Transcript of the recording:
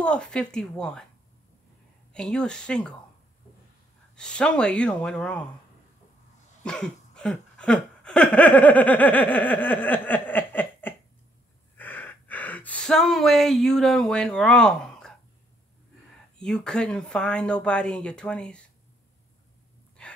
Are 51 and you're single, somewhere you done went wrong. Somewhere you done went wrong. You couldn't find nobody in your 20s.